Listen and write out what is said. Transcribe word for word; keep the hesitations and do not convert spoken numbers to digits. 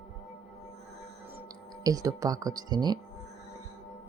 ಇಲ್ಲಿ ತುಪ್ಪ ಹಾಕೋತಿದ್ದೀನಿ.